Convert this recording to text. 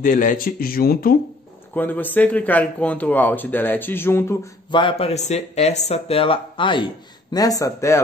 Delete junto. Quando você clicar em Ctrl Alt Delete junto, vai aparecer essa tela aí. Nessa tela,